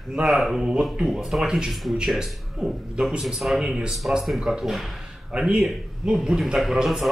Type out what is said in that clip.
На вот ту автоматическую часть, ну, допустим, в сравнении с простым котлом, они, ну, будем так выражаться,